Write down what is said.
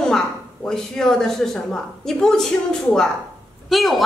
吗？我需要的是什么？你不清楚啊？你有啊。